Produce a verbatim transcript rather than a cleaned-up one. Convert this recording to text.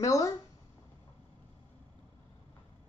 Miller.